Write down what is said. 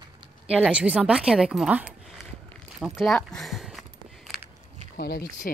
Et là, je vous embarque avec moi. Donc là, voilà, vite fait.